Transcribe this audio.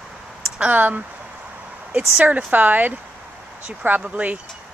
It's certified, as you probably